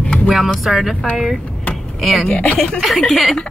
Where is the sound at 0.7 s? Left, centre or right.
Centre.